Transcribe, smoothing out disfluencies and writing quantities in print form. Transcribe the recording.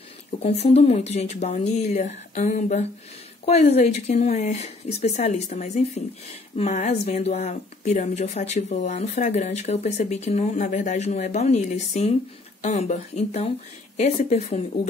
Eu confundo muito, gente, baunilha, âmbar, coisas aí de quem não é especialista, mas enfim. Mas vendo a pirâmide olfativa lá no Fragrantica, eu percebi que não, na verdade não é baunilha, e sim âmbar. Então, esse perfume, o